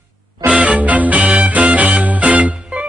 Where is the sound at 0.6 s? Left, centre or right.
Right.